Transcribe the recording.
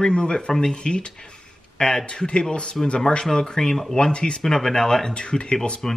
Remove it from the heat. Add 2 tablespoons of marshmallow cream, 1 teaspoon of vanilla, and 2 tablespoons